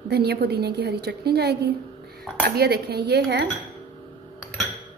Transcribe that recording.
धनिया पुदीने की हरी चटनी जाएगी। अब ये देखें, ये है।